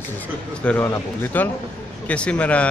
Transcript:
Στερεών Αποβλήτων. Και σήμερα